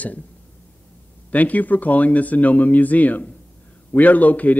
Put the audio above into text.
Thank you for calling the Sonoma Museum. We are located